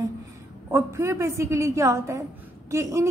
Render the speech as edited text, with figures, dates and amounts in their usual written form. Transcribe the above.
और फिर बेसिकली क्या होता है कि इन